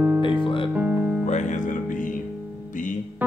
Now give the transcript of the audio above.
A flat. Right hand's gonna be B,